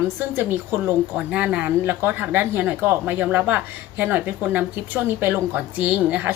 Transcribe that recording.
ซึ่งจะมีคนลงก่อนหน้านั้น แล้วก็ทางด้านเฮียหน่อยก็ออกมายอมรับว่าเฮียหน่อยเป็นคนนำคลิปช่วงนี้ไปลงก่อนจริงนะคะ